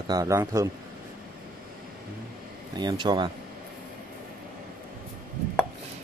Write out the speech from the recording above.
Rang thơm. Anh em cho vào.